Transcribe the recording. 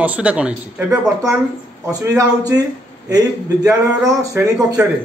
ଅସୁବିଧା କ'ଣ ହେଇଛି? ଏବେ ବର୍ତ୍ତମାନ ଅସୁବିଧା ହେଉଛି ଏଇ ବିଦ୍ୟାଳୟର ଶ୍ରେଣୀ କକ୍ଷରେ।